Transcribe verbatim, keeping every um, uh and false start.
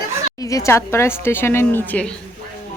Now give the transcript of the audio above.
এই যে চাঁদপাড়া স্টেশনের নিচে।